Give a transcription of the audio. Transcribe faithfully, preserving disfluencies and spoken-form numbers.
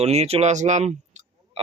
তো নিয়ে চলে আসলাম।